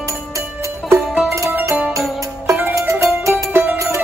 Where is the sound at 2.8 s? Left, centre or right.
Right.